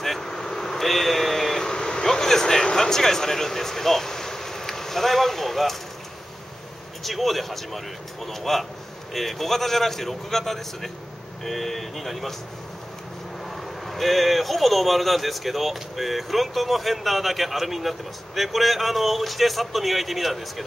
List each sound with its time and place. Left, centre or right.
0.0 s vehicle: centre
1.7 s speech: centre
7.0 s a man's voice: centre
13.8 s a man's voice: centre